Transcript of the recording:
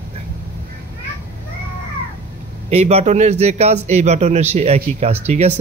এই বাটনের যে কাজ, এই বাটনের সে একই কাজ, ঠিক আছে।